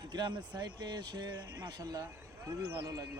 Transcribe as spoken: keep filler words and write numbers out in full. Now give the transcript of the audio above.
গ্রামের সাইডে এসে মাশাল্লাহ খুবই ভালো লাগলো।